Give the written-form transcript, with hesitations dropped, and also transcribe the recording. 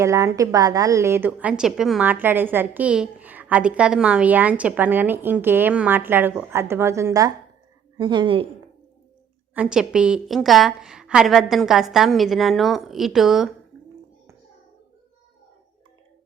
ఎలాంటి బాధ లేదు అని చెప్పి మాట్లాడేసరికి, అది కాదు మావయ్య అని చెప్పాను కానీ ఇంకేం మాట్లాడకు, అర్థమవుతుందా అని చెప్పి ఇంకా హరివర్ధన్ కాస్త మిథునను ఇటు.